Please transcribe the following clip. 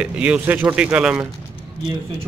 ये उससे छोटी कलम है। ये उससे।